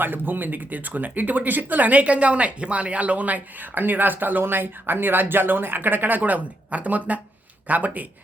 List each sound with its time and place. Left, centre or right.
0.0 s speech: right